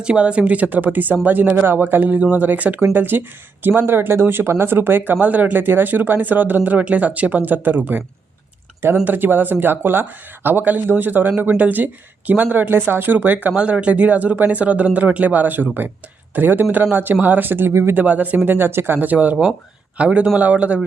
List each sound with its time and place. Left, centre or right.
0.0 s speech: right
9.0 s speech: right
17.7 s speech: right
17.9 s speech: right
18.4 s speech: right
19.0 s speech: right